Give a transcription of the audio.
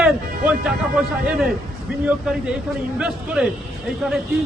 ওই টাকা পয়সা এনে বিনিয়োগকারীদের এখানে ইনভেস্ট করে এইখানে 3।